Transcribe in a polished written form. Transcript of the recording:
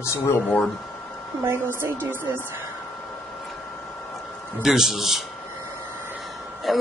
It's a wheel board. Michael, say deuces. Deuces. And